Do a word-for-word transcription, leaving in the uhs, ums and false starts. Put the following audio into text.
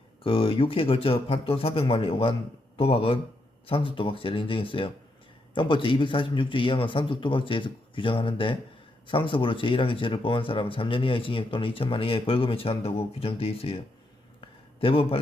그 육 회에 걸쳐 판돈 삼백만 원이 오간 도박은 상습도박죄를 인정했어요. 형법 제이백사십육 조 이 항은 상습도박죄에서 규정하는데 상습으로 제일 항의 죄를 범한 사람은 삼 년 이하의 징역 또는 이천만 원 이하의 벌금에 처한다고 규정되어 있어요. 대법원.